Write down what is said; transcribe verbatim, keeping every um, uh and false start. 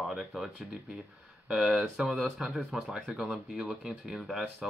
Product or G D P. Uh, some of those countries most likely gonna be looking to invest a